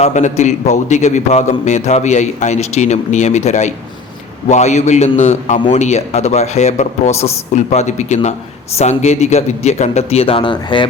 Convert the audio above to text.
സ്ഥാപനത്തിൽ ഭൗതിക വിഭാഗം മേധാവിയായി ഐൻസ്റ്റീനും നിയമിതരായി. വായുവിൽ നിന്ന് അമോണിയ അഥവാ ഹേബർ പ്രോസസ് ഉൽപ്പാദിപ്പിക്കുന്ന സാങ്കേതിക വിദ്യ കണ്ടെത്തിയതാണ്.